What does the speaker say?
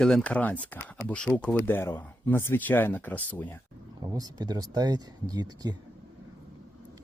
Ленкоранська або шовкове дерево. Надзвичайна красуня. А ось і підростають дітки.